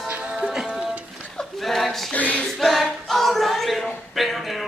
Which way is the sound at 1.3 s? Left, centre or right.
Centre.